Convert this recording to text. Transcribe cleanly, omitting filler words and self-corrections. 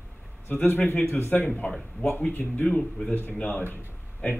So this brings me to the second part, what we can do with this technology. And